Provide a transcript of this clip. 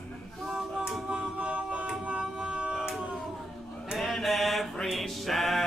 And every shadow.